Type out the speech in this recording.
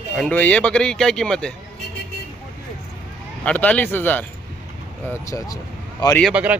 Undo है। ये बकरी की क्या कीमत है? 48,000। अच्छा। और ये बकरा?